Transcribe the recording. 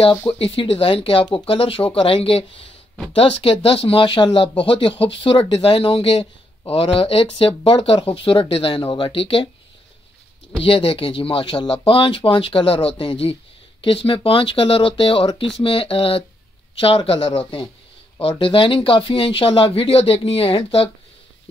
आपको इसी डिज़ाइन के आपको कलर शो कराएंगे। 10 के 10 माशाल्लाह बहुत ही खूबसूरत डिज़ाइन होंगे और एक से बढ़कर खूबसूरत डिज़ाइन होगा, ठीक है। ये देखें जी माशाल्लाह 5-5 कलर होते हैं जी, किस में 5 कलर होते हैं और किस में 4 कलर होते हैं। और डिज़ाइनिंग काफ़ी है इंशाल्लाह, वीडियो देखनी है एंड तक।